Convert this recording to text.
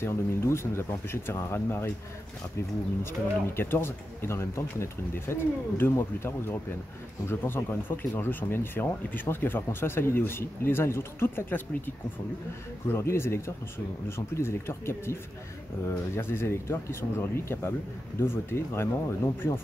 En 2012, ça ne nous a pas empêché de faire un raz-de-marée, rappelez-vous, au municipal en 2014, et dans le même temps de connaître une défaite 2 mois plus tard aux européennes. Donc je pense encore une fois que les enjeux sont bien différents, et puis je pense qu'il va falloir qu'on se fasse à l'idée aussi, les uns et les autres, toute la classe politique confondue, qu'aujourd'hui les électeurs ne sont plus des électeurs captifs, c'est-à-dire des électeurs qui sont aujourd'hui capables de voter vraiment, non plus en